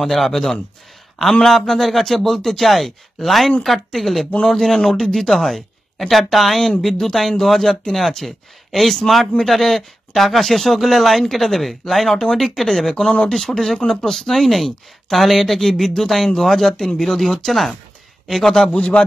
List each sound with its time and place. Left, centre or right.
0.0 s speech: centre
12.9 s speech: left
13.3 s speech: centre
16.7 s speech: centre
18.7 s speech: left